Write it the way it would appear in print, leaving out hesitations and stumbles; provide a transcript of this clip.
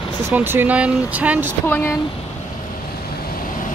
This is 129 on the 10, just pulling in.